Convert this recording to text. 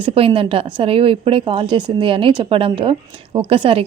తెలిసిపోయిందంట. సరయు ఇప్పుడే కాల్ చేసింది అని చెప్పడంతో ఒక్కసారి.